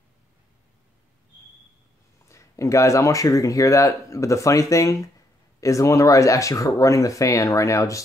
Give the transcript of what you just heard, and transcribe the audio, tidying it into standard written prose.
And guys, I'm not sure if you can hear that, but the funny thing is the one on the right is actually running the fan right now just